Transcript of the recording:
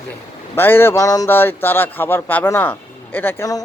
বাইরে বারান্দায় তারা খাবার পাবে না, এটা কেন?